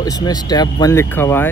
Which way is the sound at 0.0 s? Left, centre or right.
Centre.